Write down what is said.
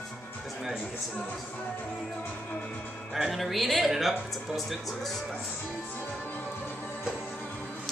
Doesn't matter, you can see the names. All right. I'm gonna read it. Open it up. It's a Post-it, so this is stuff.